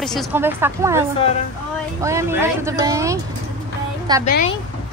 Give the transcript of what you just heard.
Preciso conversar com ela. Oi, Sara. Oi. Oi, amiga, tudo bem? Tudo bem. Tá bem?